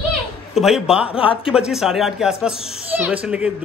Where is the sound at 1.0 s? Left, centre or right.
Centre.